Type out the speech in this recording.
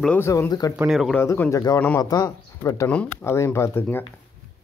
ப்ளவுஸை வந்து கட் பண்ணிடக்கூடாது, கொஞ்சம் கவனமாக தான் வெட்டணும், அதையும் பார்த்துக்குங்க.